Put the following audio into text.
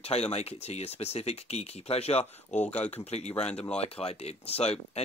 Tailor make it to your specific geeky pleasure or go completely random like I did. So